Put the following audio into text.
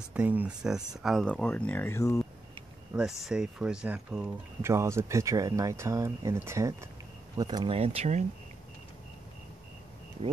Things that's out of the ordinary. Who, let's say, for example, draws a picture at nighttime in a tent with a lantern?